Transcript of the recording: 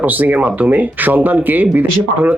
Processing এর মাধ্যমে সন্তানকে বিদেশে পাঠানোর।